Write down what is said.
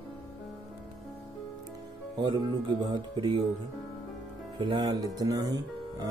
और उल्लू के बहुत प्रयोग हैं। फिलहाल इतना ही।